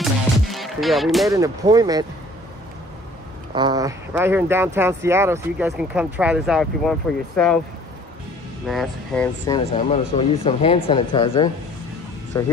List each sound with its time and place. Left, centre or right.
0.0 s music: centre
1.3 s speech: centre
3.5 s speech: centre
8.6 s speech: centre
9.5 s speech: centre